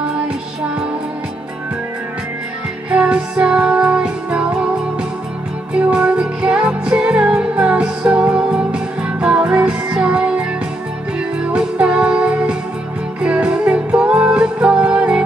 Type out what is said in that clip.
You shine. How I know you are the captain of my soul. All this time, you and I could have been pulled apart.